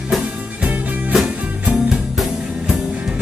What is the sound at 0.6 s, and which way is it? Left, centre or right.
Music, centre.